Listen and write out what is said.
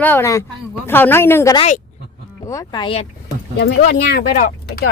เว้านะ เข้าน้อยหนึ่งก็ได้ โอ้ยไปอ่ะเดี๋ยวไม่อ้วนย่างไปดอกไปจอด